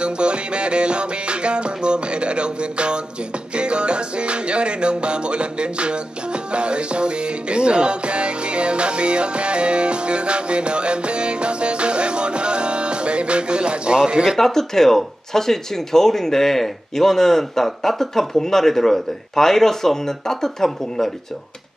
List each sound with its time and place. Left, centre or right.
0.0 s music: right
14.4 s speech: centre